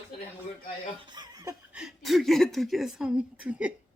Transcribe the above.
해 먹을까요? 두 개, 두 개, 3, 두 개.